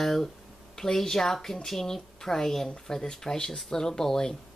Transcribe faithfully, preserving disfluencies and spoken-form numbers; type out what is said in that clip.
So please, y'all, continue praying for this precious little boy.